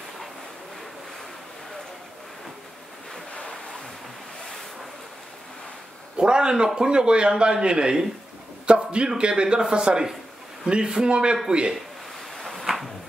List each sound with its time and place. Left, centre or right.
6.1 s a man's voice: right
8.6 s a sound: right
9.2 s a man's voice: right
12.4 s drawer open or close: centre